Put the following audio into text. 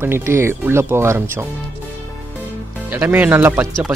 பண்ணிவிட்டு உள்ளே போக ஆரம்பித்தோம். இடமே நல்லா பச்சை.